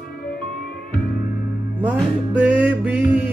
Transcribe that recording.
My baby.